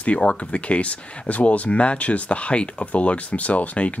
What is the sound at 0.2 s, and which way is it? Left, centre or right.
Speech, left.